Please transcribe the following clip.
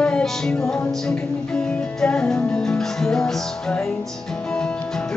She won't take a nickel or a dime to lose this fight.